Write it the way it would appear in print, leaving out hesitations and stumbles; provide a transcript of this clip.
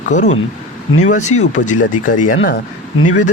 करून निवासी उपजिल्हाधिकारी यांना निवेदन.